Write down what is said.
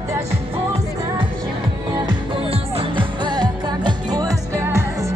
До чего, скажи мне, у нас Сан-Тропе, когда твой взгляд.